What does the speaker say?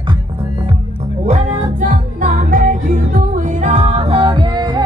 When I'm done, I make you do it all again.